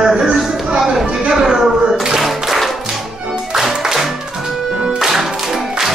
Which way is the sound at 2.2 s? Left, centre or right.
Centre.